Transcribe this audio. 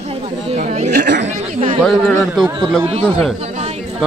Fire brigade तो ऊपर लगती था सर।